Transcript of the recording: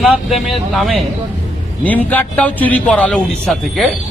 দেবের নামে নিমকাঠটাও চুরি করালো উড়িষ্যা থেকে।